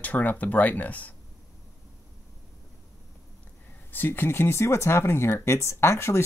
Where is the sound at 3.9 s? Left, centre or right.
Left.